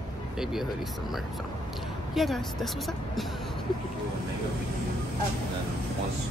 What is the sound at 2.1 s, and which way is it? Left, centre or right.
Speech, centre.